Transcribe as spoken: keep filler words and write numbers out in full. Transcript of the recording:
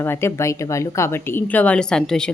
తర్వాతే బయట వాళ్ళు. కాబట్టి ఇంట్లో వాళ్ళు సంతోషంగా.